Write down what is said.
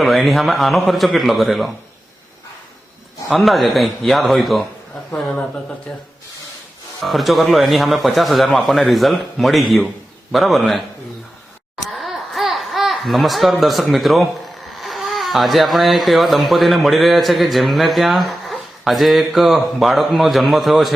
એની સામે આનો ખર્ચો કેટલો કરેલો, અંદાજે કંઈ યાદ હોય તો? 8 મહિનાના આપણે ખર્ચા. ખર્ચો કરેલો, એની સામે 50,000માં આપણને રિઝલ્ટ મળી ગયું, બરાબર ને? નમસ્કાર દર્શક મિત્રો, આજે આપણે એક એવા દંપતીને મળી રહ્યા છે કે જેમને ત્યાં આજે એક બાળકનો જન્મ થયો છે.